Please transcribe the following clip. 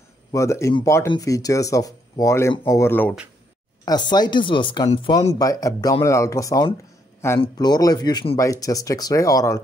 were the important features of volume overload. Ascites was confirmed by abdominal ultrasound and pleural effusion by chest X-ray or